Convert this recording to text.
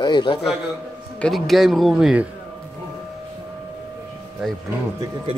Hey, lekker. Kijk die game room hier. Hey broer.